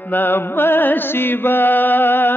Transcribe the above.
നമ ശിവായ.